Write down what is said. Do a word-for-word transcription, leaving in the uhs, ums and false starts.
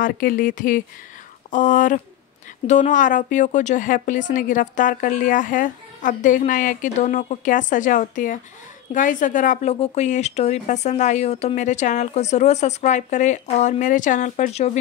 मार के ली थी और दोनों आरोपियों को जो है पुलिस ने गिरफ्तार कर लिया है। अब देखना है कि दोनों को क्या सज़ा होती है। गाइस, अगर आप लोगों को ये स्टोरी पसंद आई हो तो मेरे चैनल को ज़रूर सब्सक्राइब करें और मेरे चैनल पर जो भी।